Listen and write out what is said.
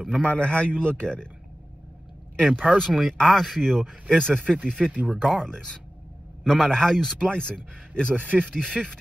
No matter how you look at it. And personally, I feel it's a 50-50 regardless. No matter how you splice it, it's a 50-50.